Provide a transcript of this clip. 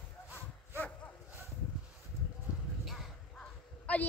Og de